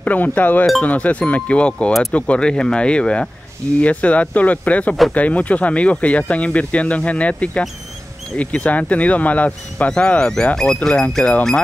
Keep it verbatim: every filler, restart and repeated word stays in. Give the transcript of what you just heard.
Preguntado esto, no sé si me equivoco, ¿verdad? Tú corrígeme ahí, ¿verdad? Y ese dato lo expreso porque hay muchos amigos que ya están invirtiendo en genética y quizás han tenido malas pasadas, ¿verdad? Otros les han quedado mal.